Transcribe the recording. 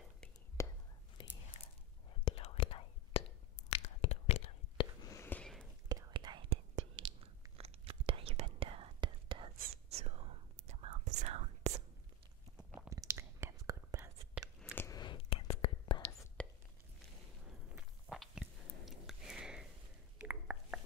Wieder für Low Light, Low Light, Low Light entschieden, da ich finde, dass das zu Mouth Sounds ganz gut passt, ganz gut passt.